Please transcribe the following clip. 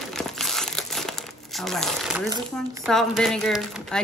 All right, what is this one? Salt and vinegar,